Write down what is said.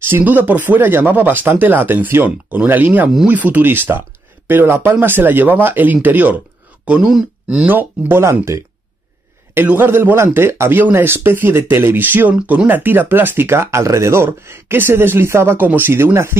Sin duda por fuera llamaba bastante la atención, con una línea muy futurista, pero la palma se la llevaba el interior, con un no volante. En lugar del volante había una especie de televisión con una tira plástica alrededor que se deslizaba como si de una